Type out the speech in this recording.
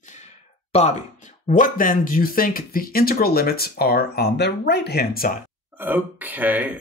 Bobby, what then do you think the integral limits are on the right-hand side? Okay.